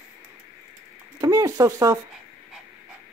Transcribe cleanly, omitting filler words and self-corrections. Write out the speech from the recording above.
Come here, Sof Sof.